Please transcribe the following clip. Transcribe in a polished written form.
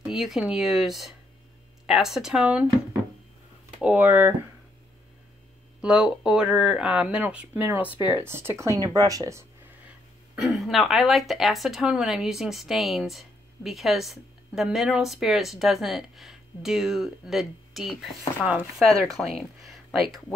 You can use acetone or low odor mineral spirits to clean your brushes. Now I like the acetone when I'm using stains because the mineral spirits doesn't do the deep feather clean. Like